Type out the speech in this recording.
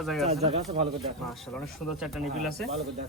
জায়গা আছে, ভালো করে দেখো। মাশাআল্লাহ, অনেক সুন্দর চারটা নিপিল আছে। ভালো করে।